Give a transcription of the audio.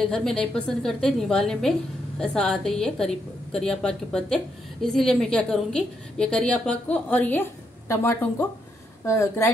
घर में नहीं पसंद करते, निवाले में ऐसा आते ये करियापाक के पत्ते, इसीलिए मैं क्या करूँगी, ये करियापाक को और ये टमाटरों को ग्राइंड।